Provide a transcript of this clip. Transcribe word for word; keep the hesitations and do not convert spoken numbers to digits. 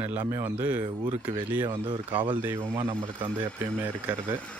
எல்லாமே வந்து ஊருக்கு வெளியே வந்து ஒரு காவல் தெய்வமாக நம்மளுக்கு வந்து எப்பயுமே இருக்கிறது.